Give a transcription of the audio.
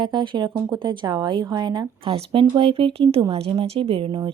একা সেরকম কোথাও যাওয়াই হয় না। হাজব্যান্ড ওয়াইফের কিন্তু মাঝে মাঝে বেরোনো।